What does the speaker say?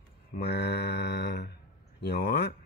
mà nhỏ.